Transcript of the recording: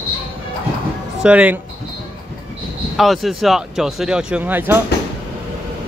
40 244号946区快车。